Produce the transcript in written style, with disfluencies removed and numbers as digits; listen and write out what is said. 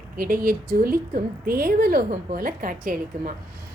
இடையே ஜொலிக்கும் தேவலோகம் போல காட்சியளிக்குமா.